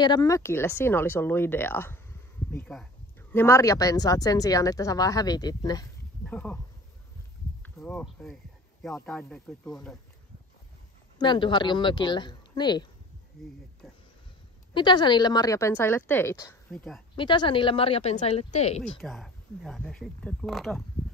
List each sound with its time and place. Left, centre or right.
0.0 s speech: centre
7.6 s speech: centre
11.1 s speech: centre
14.7 s speech: centre
18.9 s speech: centre